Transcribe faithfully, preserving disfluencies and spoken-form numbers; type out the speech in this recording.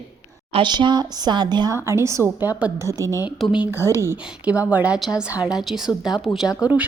अशा साध्या आणि सोप्या पद्धतीने तुम्ही घरी किंवा वडाच्या झाडाची सुद्धा पूजा करू.